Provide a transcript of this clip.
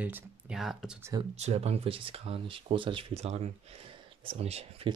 Ja, also zu der Bank würde ich jetzt gerade nicht großartig viel sagen. Ist auch nicht viel.